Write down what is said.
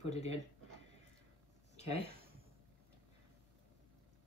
Put it in. Okay.